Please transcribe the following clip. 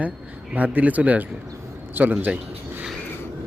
ভাত দিলে চলে আসবে। চলেন যাই।